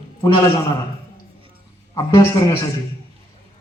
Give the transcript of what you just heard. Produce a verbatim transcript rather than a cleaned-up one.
पुण्याला जाणार आहात अभ्यास करण्यासाठी.